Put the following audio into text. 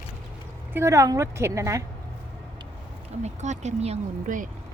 ที่เขาดองรถเข็นนะนะ Oh my god แกมีองุ่นด้วย